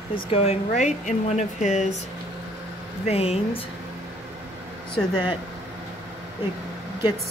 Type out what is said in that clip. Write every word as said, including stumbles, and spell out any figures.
Is going right in one of his veins so that it gets.